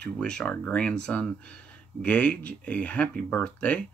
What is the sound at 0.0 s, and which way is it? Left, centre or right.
Speech, centre.